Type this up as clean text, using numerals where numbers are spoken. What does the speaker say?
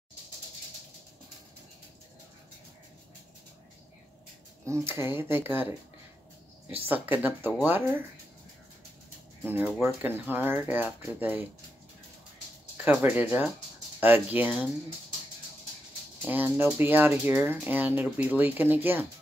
Okay, they got it. They're sucking up the water, and they're working hard after they covered it up again. And they'll be out of here, and it'll be leaking again.